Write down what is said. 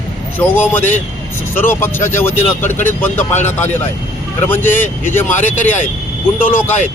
शेवगावमध्ये सर्व पक्षाच्या वतीनं कडकडीत बंद पाळण्यात आलेला आहे. खरं म्हणजे हे जे मारेकरी आहेत, गुंड लोक आहेत.